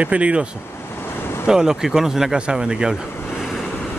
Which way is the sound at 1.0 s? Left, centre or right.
Left.